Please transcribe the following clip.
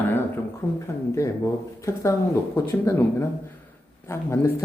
않아요. 좀 큰 편인데 뭐 책상 놓고 침대 놓으면은 딱 맞는 스타일.